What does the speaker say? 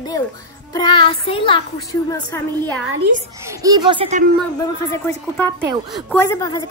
Entendeu? Pra, sei lá, curtir os meus familiares. E você tá me mandando fazer coisa com papel. Coisa pra fazer.